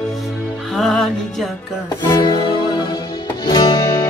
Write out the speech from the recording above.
Halijakaa sawa.